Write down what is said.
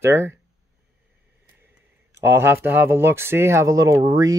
I'll have to have a look-see, have a little read.